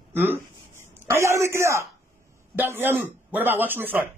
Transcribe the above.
Are you hearing me clear? Then hear me, wherever you watch me from.